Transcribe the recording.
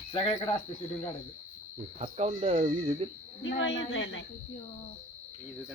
सगळीकडे असते शूटिंग काढायचं. हात काऊन वीज होते. दिवाळी जायला.